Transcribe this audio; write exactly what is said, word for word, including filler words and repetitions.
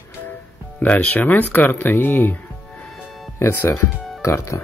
Дальше эм эс карта и эс эф карта.